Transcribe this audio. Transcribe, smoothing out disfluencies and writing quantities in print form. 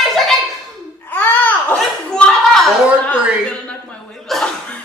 Ow! It's guava! 4-3. I'm going to knock my wig off.